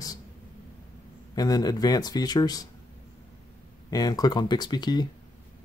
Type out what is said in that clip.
And then advanced features, and click on Bixby Key.